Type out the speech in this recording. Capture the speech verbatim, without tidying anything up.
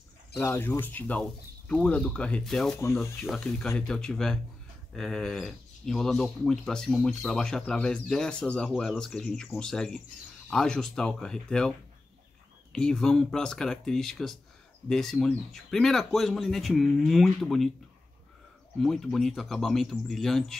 Para ajuste da altura do carretel, quando aquele carretel tiver é, enrolando muito para cima, muito para baixo, através dessas arruelas que a gente consegue ajustar o carretel. E vamos para as características desse molinete. Primeira coisa, um molinete muito bonito, muito bonito, acabamento brilhante.